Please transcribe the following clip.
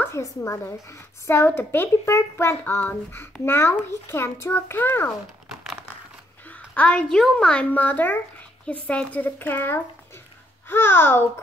His mother. So the baby bird went on. Now he came to a cow. "Are you my mother?" he said to the cow. "How?"